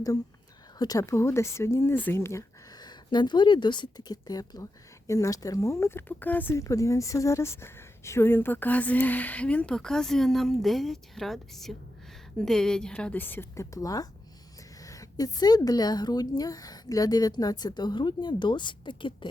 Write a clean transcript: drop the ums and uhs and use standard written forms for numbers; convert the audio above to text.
Хоча погода сьогодні не зимня. На дворі досить таки тепло. І наш термометр показує, подивимося зараз, що він показує. Він показує нам 9 градусів. 9 градусів тепла. І це для грудня, для 19 грудня досить таки тепло.